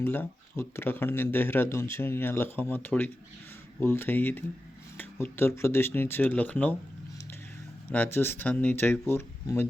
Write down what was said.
શિમલા, ઉત્તરાખંડની દહેરાદૂન છે. અહીંયા લખવામાં થોડીક ભૂલ થઈ હતી. ઉત્તર પ્રદેશની છે લખનઉ, રાજસ્થાનની જયપુર.